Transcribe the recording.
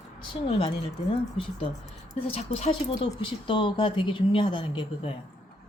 층을 많이 낼 때는 90도. 그래서 자꾸 45도, 90도가 되게 중요하다는 게 그거예요.